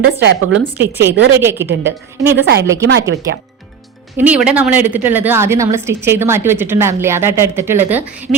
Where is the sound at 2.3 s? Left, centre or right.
Right.